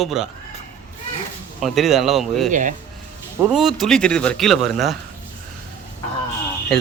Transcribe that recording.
கோபுரா உனக்கு தெரியுதா? நல்ல பாம்பு. ஒரு துளி தெரியுது பாரு, கீழே பாருந்தா.